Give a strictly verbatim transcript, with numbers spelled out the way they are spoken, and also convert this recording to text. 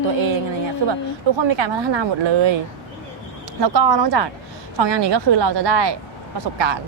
ตัวเองอะไรเงี้ยคือแบบทุกคนมีการพัฒนาหมดเลย แล้วก็นอกจากสองอย่างนี้ก็คือเราจะได้ประสบการณ์